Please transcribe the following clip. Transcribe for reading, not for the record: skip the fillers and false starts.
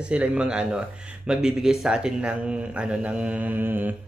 Sila yung mga ano, magbibigay sa atin ng ano ng.